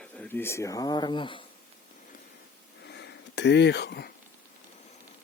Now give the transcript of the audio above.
В лісі гарно, тихо.